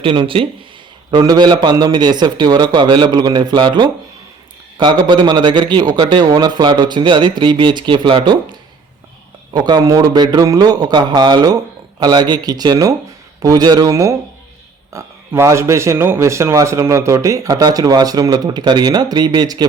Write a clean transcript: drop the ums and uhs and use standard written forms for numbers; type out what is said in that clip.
నుంచి 2019 SFT వరకు అవైలబుల్గా ఉన్నాయి ఫ్లాట్లు. కాకపోతే మన దగ్గరికి ఒకటే ఓనర్ ఫ్లాట్ వచ్చింది, అది 3 BHK flat. ఒక 3 బెడ్రూమ్లు, ఒక హాలు, అలాగే కిచెను, పూజ room, wash basin, western వాష్రూమ్లతోటి, attached వాష్రూమ్లతోటి కలిగిన 3 BHK.